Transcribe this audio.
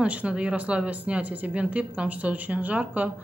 Сейчас надо Ярославе снять эти бинты, потому что очень жарко.